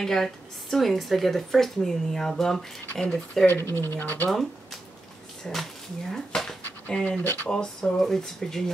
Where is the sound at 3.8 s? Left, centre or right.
Left.